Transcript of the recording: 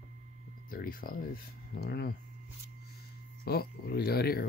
35? I don't know. Well, what do we got here?